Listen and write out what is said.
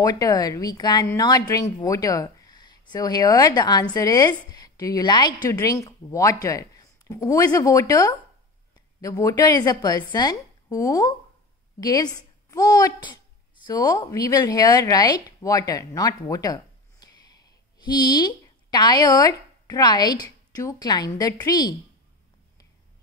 Water. We cannot drink water. So here the answer is, do you like to drink water? Who is a voter? The voter is a person who gives vote. So we will here write water, not water. He tired tried to climb the tree.